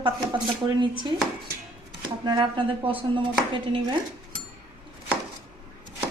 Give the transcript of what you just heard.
পাতলা পাতলা করে নিচ্ছি, আপনারা আপনাদের পছন্দ মতো কেটে নেবেন।